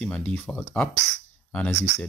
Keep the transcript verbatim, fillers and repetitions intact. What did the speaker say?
And default apps. And as you said,